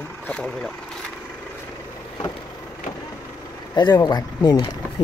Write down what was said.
ครับผมพี่น้อง ได้เด้อผักหวาน นี่นี่